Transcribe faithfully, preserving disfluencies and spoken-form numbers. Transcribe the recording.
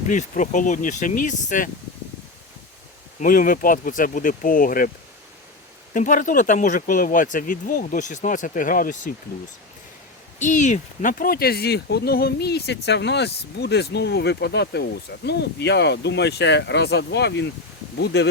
Більш прохолодніше місце. В моєму випадку це буде погреб. Температура там може коливатися від двох до шістнадцяти градусів плюс. І на протязі одного місяця в нас буде знову випадати осад. Ну, я думаю, ще раза два він буде.